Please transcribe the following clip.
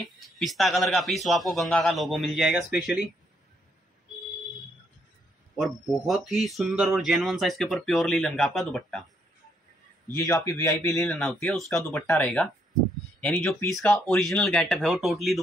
पिस्ता कलर का पीस, वो आपको गंगा का लोगो मिल जाएगा स्पेशली, और बहुत ही सुंदर और जेन्युइन सा इसके ऊपर प्योर लीलन का आपका दुपट्टा। ये जो आपकी वीआईपी लीलन होती है उसका दुपट्टा रहेगा, यानी जो पीस का ओरिजिनल गेटअप है वो टोटली।